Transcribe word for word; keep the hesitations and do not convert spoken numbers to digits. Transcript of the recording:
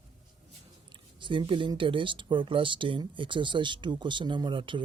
Simple interest for class ten, exercise two, question number আঠেরো।